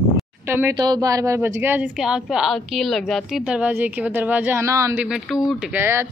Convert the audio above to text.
Tommy तो बार बार बच गया, जिसके आग पे आग की लग जाती दरवाजे की, वो दरवाजा है ना आंधी में टूट गया।